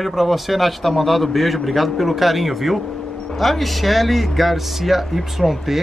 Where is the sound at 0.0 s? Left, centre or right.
Centre.